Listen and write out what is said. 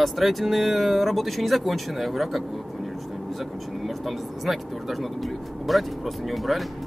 Строительные работы еще не закончены. Я говорю, а как вы поняли, что они не закончены? Может, там знаки-то уже должны были убрать, их просто не убрали.